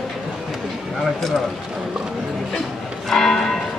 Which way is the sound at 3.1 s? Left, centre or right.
Centre.